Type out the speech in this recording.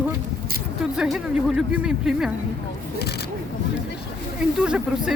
Тут загинув його любимий племянник. Він дуже просив.